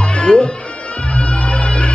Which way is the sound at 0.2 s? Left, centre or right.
Left.